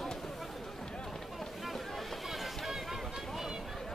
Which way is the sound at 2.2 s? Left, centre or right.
Centre.